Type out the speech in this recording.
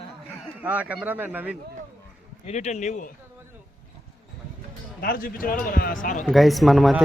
Cameraman Naveen. Editor నీవు. దారి చూపించిన వాళ్ళు మన సారు. గైస్, మనమైతే.